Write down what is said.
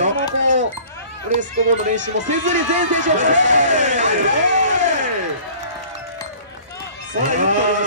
もこうフレスコボールの練習もせずに全選手をさあ、よく取りま